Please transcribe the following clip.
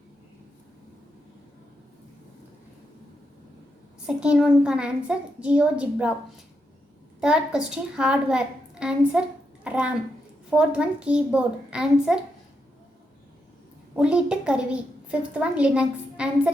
Second ஒன்க்கான answer GeoGebra. Third question hardware, answer RAM. Fourth one keyboard, answer உள்ளீட்டு கருவி. Fifth one Linux, answer.